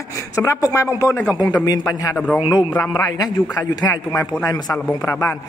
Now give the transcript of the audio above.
សម្រាប់ពុកម៉ែបងប្អូនដែលកំពុងតែមានបញ្ហាតម្រងនោមរ៉ាំរ៉ៃណាយូរខែយូរថ្ងៃពុកម៉ែបងប្អូនអាចមកសាកល្បងប្រើបាន។